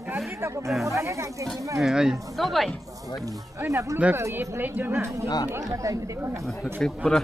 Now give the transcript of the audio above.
Ai. Pura.